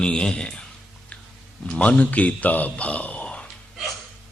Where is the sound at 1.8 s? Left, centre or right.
Left.